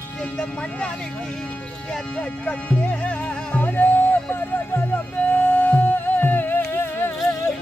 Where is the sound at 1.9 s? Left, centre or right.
Centre; by 7.1 s left.